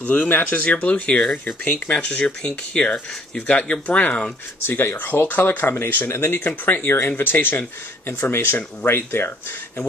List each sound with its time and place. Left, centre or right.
0.0 s speech: left
4.6 s speech: left
4.9 s speech: left